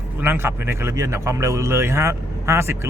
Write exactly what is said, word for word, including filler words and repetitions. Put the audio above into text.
นั่งขับอยู่ในแคริบเบียนเนี่ยความเร็วเลยห้า ห้าสิบกิ